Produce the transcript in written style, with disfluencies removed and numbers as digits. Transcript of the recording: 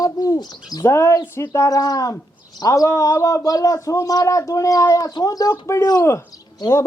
બાપુ. જય સીતારામ. આવો આવો, બોલો, શું મારા ધૂણે આયા, શું દુઃખ પડ્યું? એ.